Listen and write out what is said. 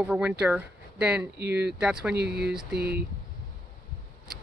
Overwinter, then that's when you use the